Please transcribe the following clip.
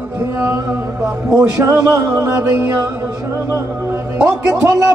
اوہ شاماں نہ رہیاں، اوہ کتھوں۔